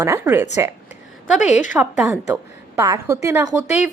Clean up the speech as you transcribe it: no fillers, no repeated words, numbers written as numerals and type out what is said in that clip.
রয়েছে। তবে সপ্তাহান্ত পার হতে না হতেই।